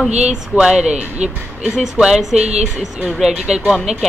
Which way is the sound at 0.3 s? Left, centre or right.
Centre.